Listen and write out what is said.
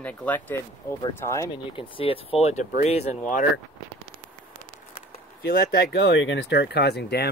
Neglected over time, and you can see it's full of debris and water. If you let that go, you're going to start causing damage.